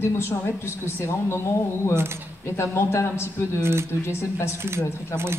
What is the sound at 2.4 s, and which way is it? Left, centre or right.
A woman's voice, left.